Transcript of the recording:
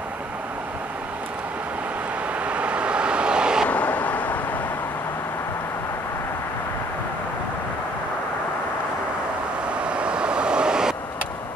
(no speech)